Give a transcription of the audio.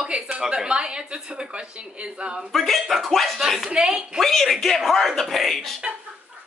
Okay, so my answer to the question is Forget the question! The snake! We need to give her the page!